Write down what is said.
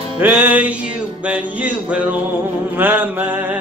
Hey, you've been on my mind.